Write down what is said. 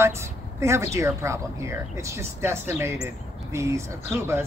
But they have a deer problem here. It's just decimated these aucubas.